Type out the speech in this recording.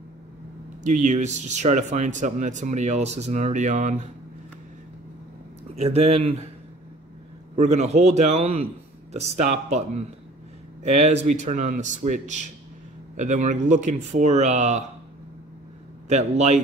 you use. Just try to find something that somebody else isn't already on. And then we're going to hold down the stop button as we turn on the switch. And then we're looking for that light.